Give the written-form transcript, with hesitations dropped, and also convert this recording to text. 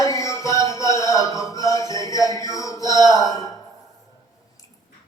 Yutar, kara toprak çeker yutar.